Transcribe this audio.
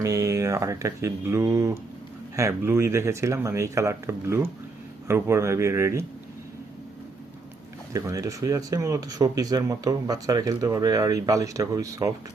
আমি আরেকটা কি ব্লু, হ্যাঁ ব্লুই দেখেছিলাম, মানে এই কালারটা ব্লু আর উপরে মেবি রেডি। দেখুন এটা শুয়ে আছে, মূলত শো পিসের মতো, বাচ্চারা খেলতে পারবে। আর এই বালিশটা খুবই সফট।